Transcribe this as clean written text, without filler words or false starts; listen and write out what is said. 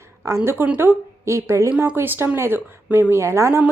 అందుకుంటూ, ఈ పెళ్లి మాకు ఇష్టం లేదు, మేము ఎలా నమ్ము.